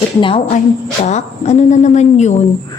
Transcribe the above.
But now I'm back. Ano na naman yun?